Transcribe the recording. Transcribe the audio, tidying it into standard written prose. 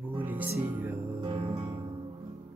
بوليسية.